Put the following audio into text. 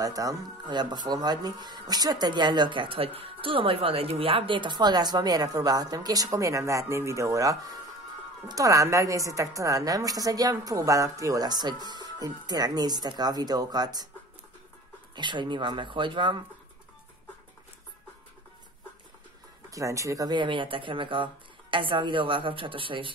Voltam, hogy abba fogom hagyni. Most jött egy ilyen löket, hogy tudom, hogy van egy új update, a Fall Guys-ban miért ne próbálhatnám ki, és akkor miért nem vehetném videóra. Talán megnézitek, talán nem. Most ez egy ilyen próbának jó lesz, hogy tényleg nézitek-e a videókat, és hogy mi van, meg hogy van. Kíváncsi vagyok a véleményetekre, meg ezzel a videóval kapcsolatosan is.